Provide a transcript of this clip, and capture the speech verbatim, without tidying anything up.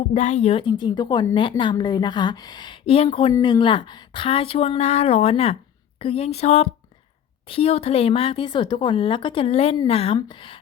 ได้เยอะจริงๆ ทุกคนแนะนำเลยนะคะ เอี้ยงคนหนึ่งล่ะ ถ้าช่วงหน้าร้อนน่ะ คือเอี้ยงชอบ เที่ยวทะเลมากที่สุดทุกคนแล้วก็จะเล่นน้ำ